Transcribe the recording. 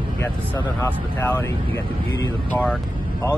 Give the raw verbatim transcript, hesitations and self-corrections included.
You got the Southern hospitality, you got the beauty of the park. All